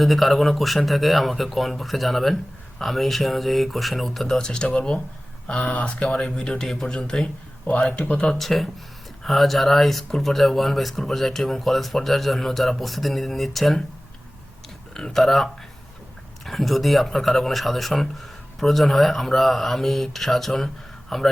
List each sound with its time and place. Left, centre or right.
0.0 s speech: centre
8.3 s speech: centre
14.9 s speech: centre
16.5 s speech: centre